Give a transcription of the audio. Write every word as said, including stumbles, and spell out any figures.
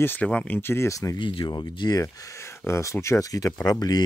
Если вам интересны видео, где э, случаются какие-то проблемы,